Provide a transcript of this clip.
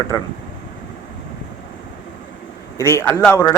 இதை அல்லாஹ்விடம்.